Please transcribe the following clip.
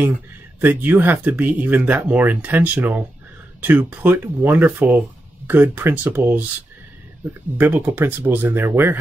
That you have to be even that more intentional to put wonderful, good principles, biblical principles in their warehouse.